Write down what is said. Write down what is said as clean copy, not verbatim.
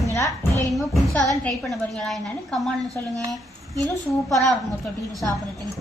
இல்லை இனிமேல் புதுசாக தான் ட்ரை பண்ண போகிறீங்களா என்னன்னு கமெண்ட்ல சொல்லுங்கள். இதுவும் சூப்பராக இருக்குங்க தொட்டுக்கிட்டு சாப்பிட்றதுக்கு.